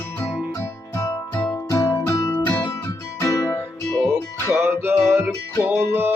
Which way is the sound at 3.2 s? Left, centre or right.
Left.